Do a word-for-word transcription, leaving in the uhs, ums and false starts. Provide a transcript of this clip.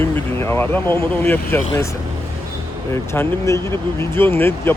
Bir dünya vardı ama olmadı, onu yapacağız neyse. E, kendimle ilgili bu video ne yap